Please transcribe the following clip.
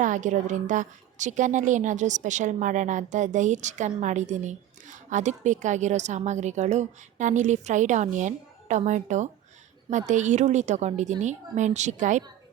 ಆಗಿರೋದ್ರಿಂದ ಚಿಕನಲ್ಲಿ ಏನಾದರೂ ಸ್ಪೆಷಲ್ ಮಾಡೋಣ ಅಂತ ದಹಿ ಚಿಕನ್ ಮಾಡಿದ್ದೀನಿ. ಅದಕ್ಕೆ ಬೇಕಾಗಿರೋ ಸಾಮಗ್ರಿಗಳು, ನಾನಿಲ್ಲಿ fried onion, tomato ಮತ್ತು ಈರುಳ್ಳಿ ತೊಗೊಂಡಿದ್ದೀನಿ, ಮೆಣ್ಸಿನ್ಕಾಯಿ.